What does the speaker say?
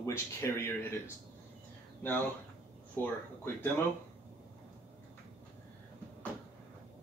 Which carrier it is. Now for a quick demo.